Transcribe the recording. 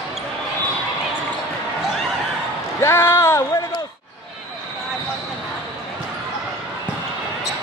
Yeah, way to go.